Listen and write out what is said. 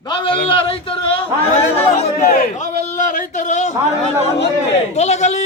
ನಾವೆಲ್ಲ ರೈತರು, ನಾವೆಲ್ಲ ರೈತರು. ತೊಲಗಲಿ.